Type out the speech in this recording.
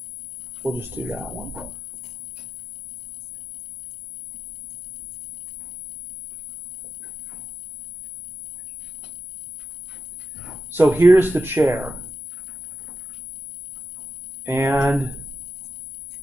We'll just do that one. So here's the chair. And